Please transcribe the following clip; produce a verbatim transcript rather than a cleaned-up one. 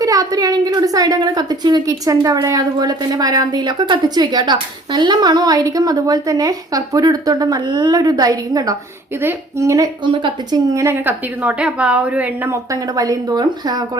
രാത്രിയാണെങ്കിൽ ഒരു സൈഡ് അങ്ങനെ കത്തിച്ച് കിച്ചന്റെ അവിടെ, അതുപോലെ തന്നെ വരാന്തയിലൊക്കെ കത്തിച്ച് വെക്കാം കേട്ടോ. നല്ല മണമായിരിക്കും. അതുപോലെ തന്നെ കർപ്പൂരം എടുത്തോണ്ട് നല്ലൊരു ഇതായിരിക്കും കേട്ടോ. ഇത് ഇങ്ങനെ ഒന്ന് കത്തിച്ച് ഇങ്ങനെ അങ്ങ് കത്തിരുന്നോട്ടെ. അപ്പോൾ ആ ഒരു എണ്ണ മൊത്തം ഇങ്ങോട്ട് വലിയും തോറും.